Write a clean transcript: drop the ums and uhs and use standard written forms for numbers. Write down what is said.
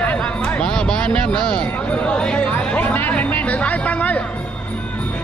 บังบังแน่นเออ แน่น ตั้งไว้.